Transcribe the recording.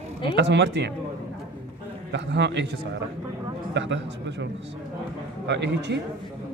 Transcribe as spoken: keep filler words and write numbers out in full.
انقسموا مرتين. لحظة، ها هيك صايرة. لحظة، اصبر شوي. هاي هيك.